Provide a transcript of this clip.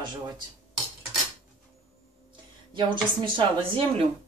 Я уже смешала землю.